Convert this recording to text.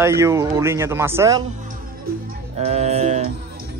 Aí o linha do Marcelo.